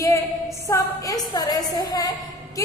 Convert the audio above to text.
ये सब इस तरह से है।